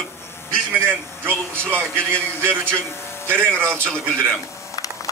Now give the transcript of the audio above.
Биз менен жолугушууга келгениңиздер үчүн терең ыраазычылык билдирем.